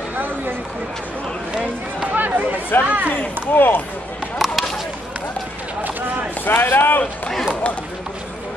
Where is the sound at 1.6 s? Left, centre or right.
Right.